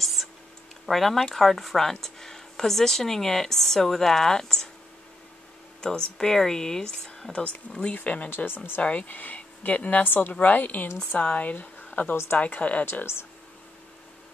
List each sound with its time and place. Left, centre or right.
0.0 s a sound: centre
0.8 s speech: centre
5.8 s speech: centre
7.9 s speech: left
10.0 s a woman's voice: left
10.4 s a woman's voice: left
11.5 s speech: left
13.0 s speech: left